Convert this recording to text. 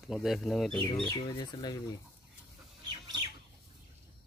वो देखने में लग रही है। धूप की वजह से लग रही है।